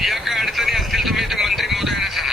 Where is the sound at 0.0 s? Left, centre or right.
Centre.